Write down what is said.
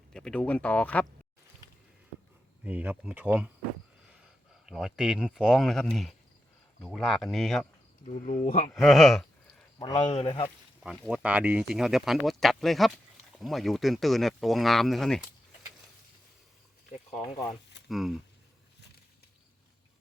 เดี๋ยวไปดูกันต่อครับ นี่ครับคุณผู้ชมรอยตีนฟ้องเลยครับนี่ ดูลากอันนี้ครับ ดูรูครับ เบลอเลยครับ พันโอตตาดีจริงๆครับเดี๋ยวพันโอ๊ตจัดเลยครับ ผมว่าอยู่ตื้นๆเนี่ยตัวงามเลยครับนี่ เก็บของก่อน อืม